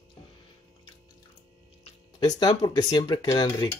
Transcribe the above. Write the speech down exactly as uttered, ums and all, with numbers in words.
Están porque siempre quedan ricos.